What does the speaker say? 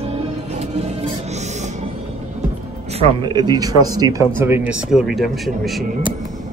From the trusty Pennsylvania Skill Redemption Machine.